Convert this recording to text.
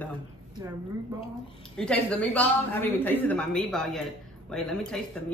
That meatball. You tasted the meatball? I haven't even tasted my meatball yet. Wait, let me taste the meatball.